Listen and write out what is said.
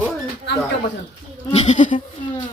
อ้ำจบบ่ถึง